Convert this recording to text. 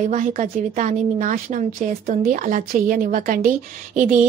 వైవాహిక జీవితాన్ని నాశనం చేస్తుంది. అలా చెయ్యనివ్వకండి. ఇది.